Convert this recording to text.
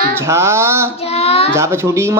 झा, झा पे छोटी।